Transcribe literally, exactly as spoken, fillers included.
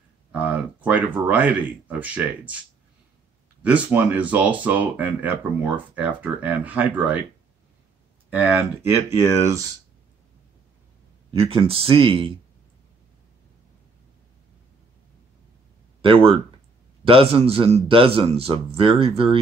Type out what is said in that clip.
Uh, quite a variety of shades. This one is also an epimorph after anhydrite, and it is, you can see, there were dozens and dozens of very, very